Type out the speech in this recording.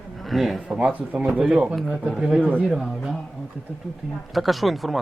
Не, информацию-то мы даем. Я так понял, это приватизировано, да? А вот это тут и Так а що інформація?